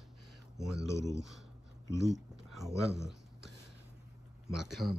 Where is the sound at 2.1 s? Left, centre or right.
Centre.